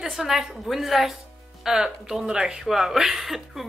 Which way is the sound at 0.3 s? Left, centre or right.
Centre.